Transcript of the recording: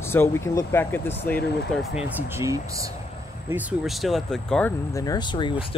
So we can look back at this later with our fancy Jeeps. At least we were still at the garden. The nursery was still.